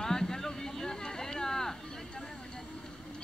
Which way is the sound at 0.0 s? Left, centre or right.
Centre.